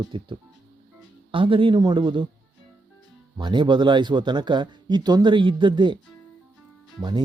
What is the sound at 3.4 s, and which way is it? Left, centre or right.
Speech, centre.